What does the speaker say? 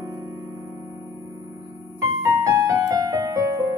(no speech)